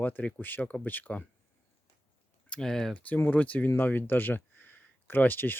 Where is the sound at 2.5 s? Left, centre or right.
Centre.